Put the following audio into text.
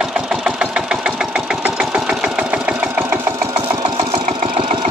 (no speech)